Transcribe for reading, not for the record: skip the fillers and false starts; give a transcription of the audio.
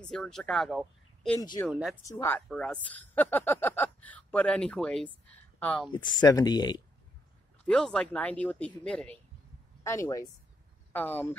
Here in Chicago in June. That's too hot for us. But anyways, It's 78. Feels like 90 with the humidity. Anyways,